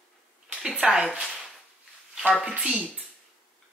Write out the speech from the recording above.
Petite or petite.